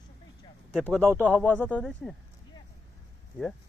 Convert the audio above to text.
Ти продав того воза тоді чи ні? Є?